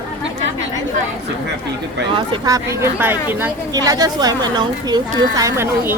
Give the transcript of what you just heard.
15 ปีขึ้นไป อ๋อ15 ปีขึ้นไปกินแล้วจะสวยเหมือนน้องผิวใสเหมือนอุ๋งอิง